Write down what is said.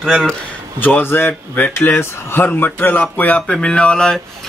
Material, georgette, weightless, हर material आपको यहाँ पे मिलने वाला है।